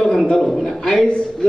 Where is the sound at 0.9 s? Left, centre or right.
Left.